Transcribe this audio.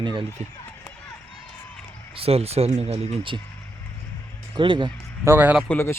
निघाली ती, सहल सहल निघाली त्यांची, कळली का? हो का, ह्याला फुलं कशी.